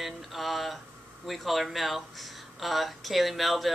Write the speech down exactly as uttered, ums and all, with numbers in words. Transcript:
Uh, we call her Mel, uh, Kaylee Melville.